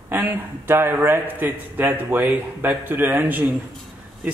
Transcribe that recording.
and direct it that way back to the engine.